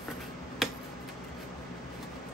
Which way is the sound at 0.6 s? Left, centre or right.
Centre.